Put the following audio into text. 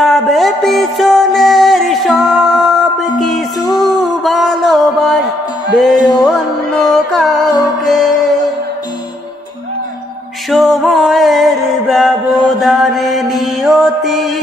যাবে পিছনের সব কিছু, ভালোবাসবে অন্য কাউকে। সময়ের ব্যবধানে নিয়তি।